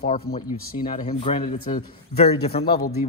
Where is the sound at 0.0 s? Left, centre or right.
Centre.